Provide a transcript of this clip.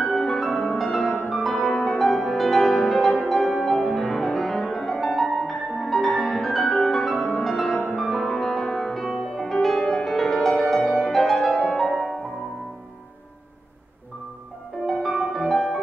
(no speech)